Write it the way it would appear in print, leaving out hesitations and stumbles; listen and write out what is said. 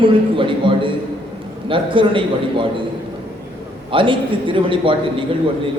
முழுக்கு வழிபாடு, நற்கருணை வழிபாடு, அனைத்து திருவழிபாட்டு நிகழ்வுகளிலும்.